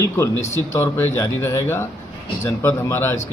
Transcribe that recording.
बिल्कुल निश्चित तौर पे जारी रहेगा। जनपद हमारा इसके।